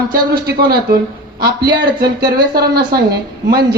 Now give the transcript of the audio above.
आमच्या दृष्टिकोनातून आपली अडचण कर्वे सरांना सांगणे म्हणजे.